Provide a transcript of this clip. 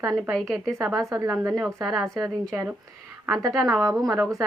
పైకెత్తి సభాసదులందరినీ ఒకసారి ఆశీర్వదించారు. అంతటా నవాబు మరొకసారి.